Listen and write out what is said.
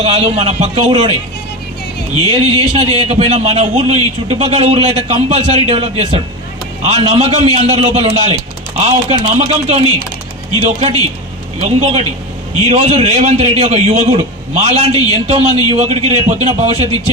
కాదు, మన పక్క ఊరోడే. ఏది చేసినా చేయకపోయినా మన ఊర్లో, ఈ చుట్టుపక్కల ఊర్లో అయితే కంపల్సరీ డెవలప్ చేస్తాడు. ఆ నమ్మకం మీ అందరి లోపల ఉండాలి. ఆ ఒక్క నమ్మకంతో ఇది ఒకటి. ఇంకొకటి, ఈరోజు రేవంత్ రెడ్డి ఒక యువకుడు, మాలాంటి ఎంతో మంది యువకుడికి రేపొద్దున భవిష్యత్తు ఇచ్చే.